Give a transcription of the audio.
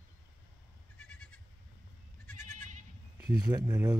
She's letting that other